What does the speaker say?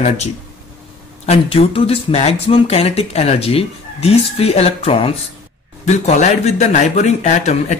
Energy. And due to this maximum kinetic energy, these free electrons will collide with the neighboring atom at